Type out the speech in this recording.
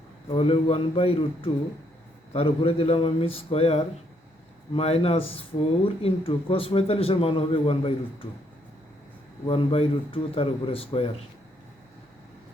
তাহলে 1 by root two, তার উপরে দিলাম আমি square, minus four into cos 45-এর মান হবে 1 by root two, 1 by root two, তার উপরে স্কোয়ার।